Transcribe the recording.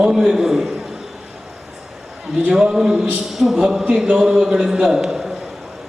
ಮೌಲ್ವಿಗಳು ನಿಜವಾಗಲೂ ಇಷ್ಟು ಭಕ್ತಿ ಗೌರವಗಳಿಂದ.